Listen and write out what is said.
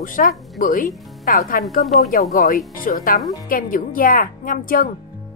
Sắt, bưởi, tạo thành combo dầu gội, sữa tắm, kem dưỡng da, ngâm chân.